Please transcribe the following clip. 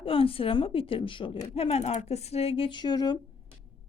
Ön sıramı bitirmiş oluyorum. Hemen arka sıraya geçiyorum.